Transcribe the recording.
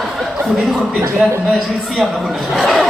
คุณนี่ถ้าคุณเปลี่ยนชื่อได้คุณน่าจะชื่อเสียมนะคุณนะ